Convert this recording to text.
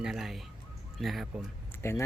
อะไร นะครับผมแต่